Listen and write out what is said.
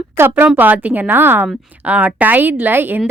அதுக்கப்புறம் பார்த்தீங்கன்னா டைடில் எந்த